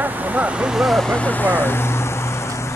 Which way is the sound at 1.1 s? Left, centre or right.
Left.